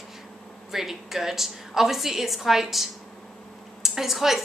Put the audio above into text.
Really good. Obviously it's quite